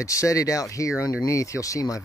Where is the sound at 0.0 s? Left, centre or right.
Left.